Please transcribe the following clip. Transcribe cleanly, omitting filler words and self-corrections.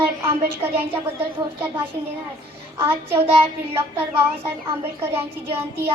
आंबेडकर यांच्याबद्दल थोडक्यात भाषण देणार आहे. आज 14 एप्रिल डॉक्टर बाबासाहेब आंबेडकर यांची जयंती.